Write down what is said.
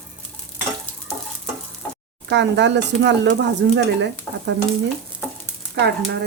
कांदा, लसूण, आलं भाजून झालेलं आहे. आता मी हे काढणार आहे.